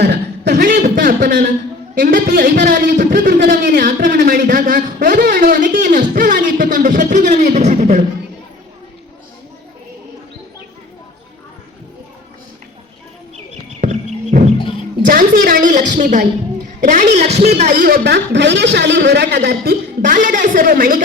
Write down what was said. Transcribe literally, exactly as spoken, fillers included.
ಕಹಳೆ ಬುದ್ಧ ಅಪ್ಪನ ಹೆಂಡತಿ ಹೈದರಾಲಿಯು ಚಿತ್ರದುರ್ಗದ ಮೇಲೆ ಆಕ್ರಮಣ ಮಾಡಿದಾಗ ಓಬವ್ವಳು ಒನಕೆಯನ್ನು ಅಸ್ತ್ರವಾಗಿ ಇಟ್ಟುಕೊಂಡು ಶತ್ರುಗಳನ್ನು ಎದುರಿಸುತ್ತಿದ್ದಳು. ಝಾನ್ಸಿ ರಾಣಿ ಲಕ್ಷ್ಮೀಬಾಯಿ. ರಾಣಿ ಲಕ್ಷ್ಮೀಬಾಯಿ ಒಬ್ಬ ಧೈರ್ಯಶಾಲಿ ಹೋರಾಟಗಾರ್ತಿ. ಬಾಲ್ಯದ ಹೆಸರು ಮಣಿಕ.